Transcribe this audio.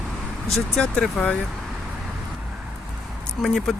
Життя триває. Мені